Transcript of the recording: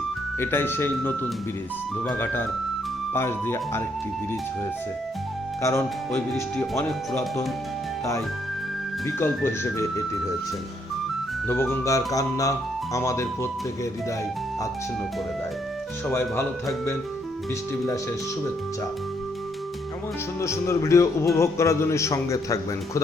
এটাই সেই নতুন ব্রিজ। ধোবাঘাটার পাশ দিয়ে আরেকটি ব্রিজ হয়েছে, কারণ ওই ব্রিজটি অনেক পুরাতন, তাই বিকল্প হিসেবে এটি হয়েছে। নবগঙ্গার কান্না আমাদের প্রত্যেকের হৃদয় আচ্ছন্ন করে দেয়। সবাই ভালো থাকবেন। বৃষ্টিবিলাসের শুভেচ্ছা। এমন সুন্দর সুন্দর ভিডিও উপভোগ করার জন্য সঙ্গে থাকবেন। খুদা।